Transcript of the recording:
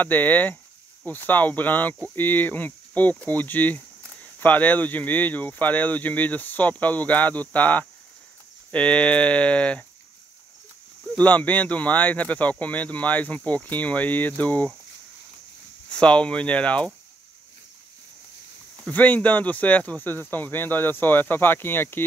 ADE, o sal branco e um pouco de farelo de milho. O farelo de milho só para o gado tá lambendo mais, né, pessoal? Comendo mais um pouquinho aí do sal mineral. Vem dando certo, vocês estão vendo, olha só, essa vaquinha aqui.